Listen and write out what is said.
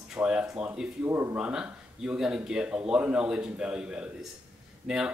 Triathlon. If you're a runner, you're going to get a lot of knowledge and value out of this. Now,